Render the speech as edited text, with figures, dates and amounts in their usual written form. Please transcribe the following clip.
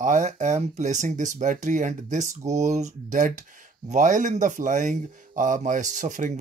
I am placing this battery and this goes dead while in the flying, my suffering.